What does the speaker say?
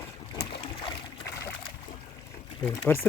Purse.